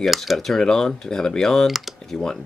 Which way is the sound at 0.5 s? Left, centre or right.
Centre.